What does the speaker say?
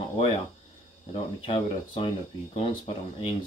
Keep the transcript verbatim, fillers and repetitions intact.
Oja. En dat nu kan we dat zijn dat we ganz bei am eng.